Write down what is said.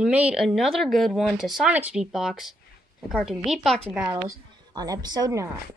He made another good one to Sonic's Beatbox, the cartoon beatboxing battles, on episode 9.